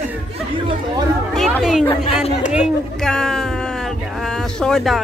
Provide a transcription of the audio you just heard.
Eating and drink soda.